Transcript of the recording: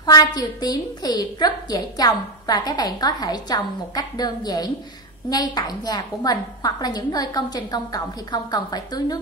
Hoa chiều tím thì rất dễ trồng và các bạn có thể trồng một cách đơn giản ngay tại nhà của mình, hoặc là những nơi công trình công cộng thì không cần phải tưới nước.